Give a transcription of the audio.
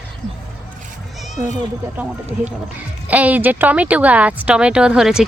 এই যে টমেটো গাছ, টমেটো ধরেছে।